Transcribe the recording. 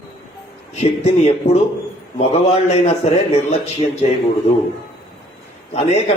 శక్తిని ఎప్పుడు మగవాళ్ళైనా సరే నిర్లక్ష్యం చేయకూడదు. అనేక.